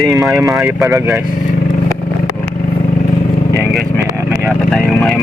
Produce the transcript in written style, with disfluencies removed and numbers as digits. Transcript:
Yung maya-maya pala guys. Yan guys, may apat tayong maya.